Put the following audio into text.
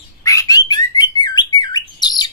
(no speech)